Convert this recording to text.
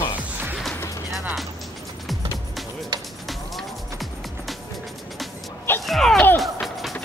7。